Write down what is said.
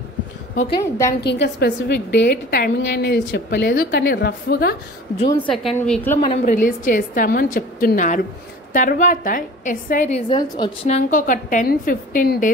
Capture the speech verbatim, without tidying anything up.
Okay, దానికి ఇంకా specific date, timing అనేది చెప్పలేదు, కానీ రఫ్గా జూన్ సెకండ్ వీక్లో మనం రిలీజ్ చేస్తామని చెప్తున్నారు. తర్వాత ఎస్ఐ రిజల్ట్స్ వచ్చినాక ఒక ten fifteen days.